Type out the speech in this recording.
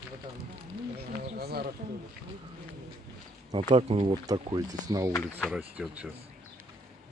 А так он вот такой здесь на улице растет сейчас.